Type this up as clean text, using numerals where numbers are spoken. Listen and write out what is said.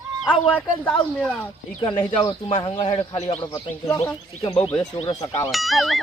આ વાયકન જાવ મેળા. ઈકન નહીં જાવ, તું મારા હંગા હેડ ખાલી આપણે પતંગ. ઈકન બહુ બધા છોકરા સકાવે. હાલ.